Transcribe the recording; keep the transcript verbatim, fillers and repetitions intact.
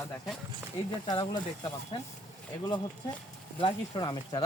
দেখেন, এই যে চারাগুলো দেখতে পাচ্ছেন, এগুলো হচ্ছে ব্ল্যাক স্টোন আমের চারা।